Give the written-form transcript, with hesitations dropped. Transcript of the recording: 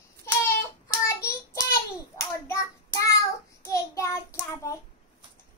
Hey, hodi, cherry, oda, down, get down,.